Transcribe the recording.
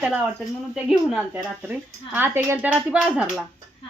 त्याला आवडतात म्हणून त्या घेऊन आलत्या रात्री. आत्या गेलत्या रात्री बाजारला.